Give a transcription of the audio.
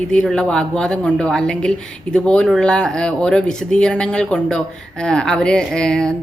രീതിയിലുള്ള വാഗ്വാദം കൊണ്ടോ അല്ലെങ്കിൽ ഇതുപോലുള്ള ഓരോ വിശദീകരണങ്ങൾ കൊണ്ടോ അവരെ.